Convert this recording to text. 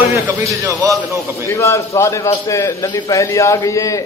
کپیندے جیویں وال تے نو کپیندے۔ ویورز، تہاݙے واسطے نویں پہیلی آ ڳئی ہے۔